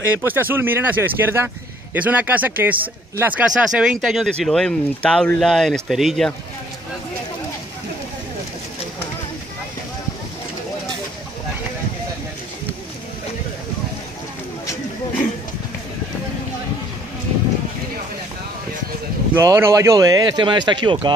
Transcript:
En Poste Azul, miren hacia la izquierda, es una casa que es las casas hace 20 años de Siloé, en tabla, en esterilla. No, no va a llover, este man está equivocado.